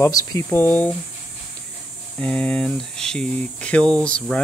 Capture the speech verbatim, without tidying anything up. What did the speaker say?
Loves people, and she kills